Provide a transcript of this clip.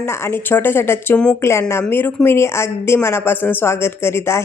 आणि छोट्या छोट्या चिमुकल्यांना मी रुक्मिणी अगदी मनापासून स्वागत करीत आहे.